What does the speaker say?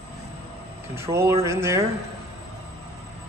Controller in there.